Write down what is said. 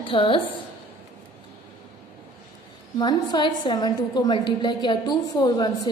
Thus 1572 को multiply किया 241 से।